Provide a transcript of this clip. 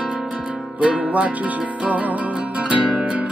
but watch as you fall.